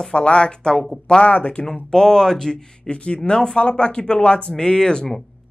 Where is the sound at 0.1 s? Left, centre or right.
Left.